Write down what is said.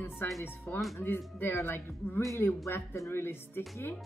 Inside this form, and they are like really wet and really sticky.